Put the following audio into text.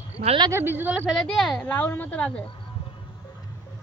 ভালো লাগে বীজগুলো ফেলে দিয়ে লাউর মতো লাগে।